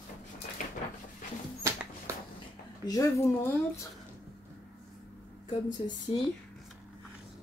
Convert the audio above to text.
Je vous montre comme ceci.